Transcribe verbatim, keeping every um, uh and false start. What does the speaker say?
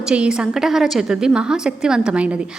వచ్చే ఈ సంకటహర చతుర్థి మహాశక్తివంతమైనది.